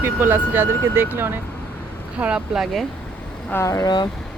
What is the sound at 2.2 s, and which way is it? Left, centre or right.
Speech, centre.